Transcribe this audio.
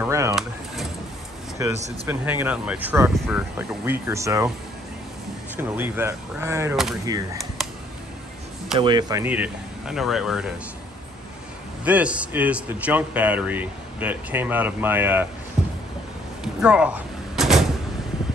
Around because it's been hanging out in my truck for like a week or so. I'm just gonna leave that right over here. That way if I need it, I know right where it is. This is the junk battery that came out of my